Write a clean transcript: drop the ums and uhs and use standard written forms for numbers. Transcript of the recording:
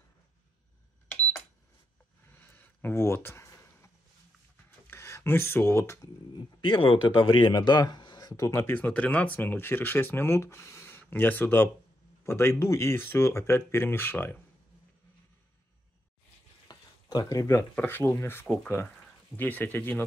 Вот. Ну и все. Вот первое вот это время, да, тут написано 13 минут. Через 6 минут я сюда подойду и все опять перемешаю. Так, ребят, прошло у меня сколько? 10-11.